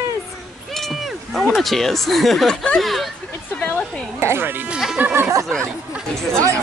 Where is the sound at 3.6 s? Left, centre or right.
Centre.